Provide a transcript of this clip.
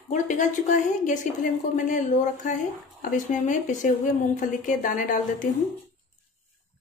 गुड़ पिघल चुका है। गैस की फ्लेम को मैंने लो रखा है। अब इसमें मैं पिसे हुए मूंगफली के दाने डाल देती हूँ।